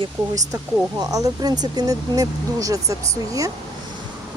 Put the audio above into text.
Якогось такого, але в принципі не дуже це псує.